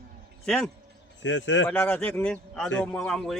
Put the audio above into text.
છે ને? છે છે. બટાકા છે કે નહીં? આ તો આમ.